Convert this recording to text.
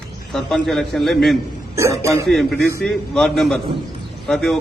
Sarpanch ఎలక్షన్లే main. Sarpanch, MPTC, ward members ప్రతి.